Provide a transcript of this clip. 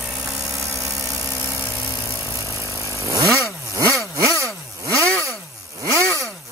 (no speech)